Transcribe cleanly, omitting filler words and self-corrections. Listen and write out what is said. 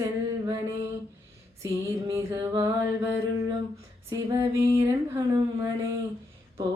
செல்வனே, சீர்மிகு வாழ்வருளும் சிவவீரன் ஹனுமனே.